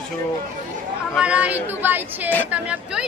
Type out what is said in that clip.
અમારા હિતુભાઈ છે, તમે આપ જોઈ.